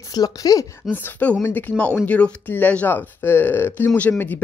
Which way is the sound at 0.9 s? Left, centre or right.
Left.